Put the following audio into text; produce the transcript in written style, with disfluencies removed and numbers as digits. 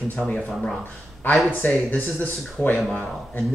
Can tell me if I'm wrong. I would say this is the Sequoia model, and